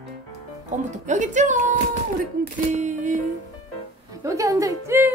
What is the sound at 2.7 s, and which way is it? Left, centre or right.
Speech, right.